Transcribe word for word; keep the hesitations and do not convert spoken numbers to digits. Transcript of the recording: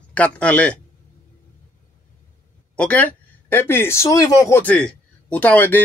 kat anlè. Ok? Epi, si w rive yon kote, ou ta wè gen.